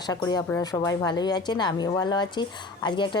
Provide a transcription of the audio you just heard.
আশা করি আপনারা সবাই ভালোই আছেন, আমিও ভালো আছি। আজকে একটা